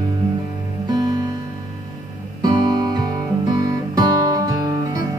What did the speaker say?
(no speech)